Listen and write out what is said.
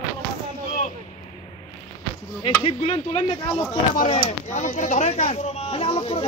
এই ছিপগুলো তুলেন না, আলোক করে পারে, আলোক করে ধরে কেন, খালি আলোক করে।